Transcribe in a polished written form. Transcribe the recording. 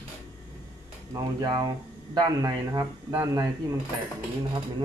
เนายาวด้านในนะครับ ด้านในที่มันแตกอย่างนี้นะครับ